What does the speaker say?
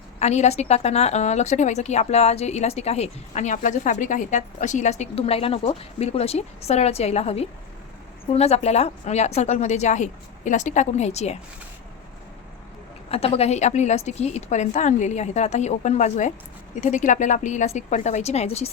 आणि इलास्टिक टाकताना लक्ष ठेवायचं की आपला जे इलास्टिक आहे आणि आपला जे फॅब्रिक आहे त्यात अशी इलास्टिक दुमडायला नको, बिलकुल अशी सरळच यायला हवी. पूर्णच आपल्याला या सर्कलमध्ये जे आहे इलास्टिक टाकून घ्यायची आहे. आता बघा, ही आपली इलास्टिक ही इथपर्यंत आणलेली आहे. तर आता ही ओपन बाजू आहे, इथे देखील आपल्याला आपली इलास्टिक पलटवायची नाही, जशी.